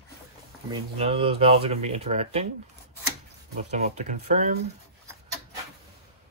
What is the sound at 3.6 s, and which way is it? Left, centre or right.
Speech, centre.